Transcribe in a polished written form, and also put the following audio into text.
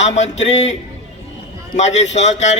महामंत्री, माझे सहकारी.